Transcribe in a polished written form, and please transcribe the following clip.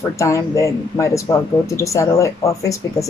For time, then might as well go to the satellite office because